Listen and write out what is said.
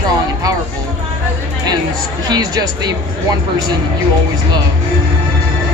Strong and powerful, and he's just the one person you always love.